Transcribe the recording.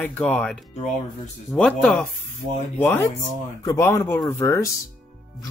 God. They're all reverses. What the What? Crabominable reverse.